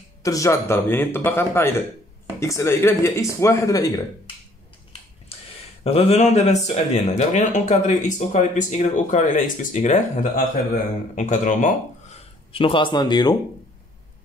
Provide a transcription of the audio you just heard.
ترجع الضرب، يعني نطبق على القاعدة x على y هي x في واحد على y. Revenons دابا للسؤال ديالنا. الا بغينا encadrer x au carré plus y au carré على x plus y، هذا آخر encadrement، شنو خاصنا نديرو؟